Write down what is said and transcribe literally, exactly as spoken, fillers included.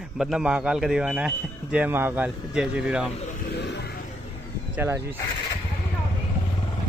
बंदा महाकाल का दीवाना है। जय महाकाल, जय श्री राम। चल आशीष।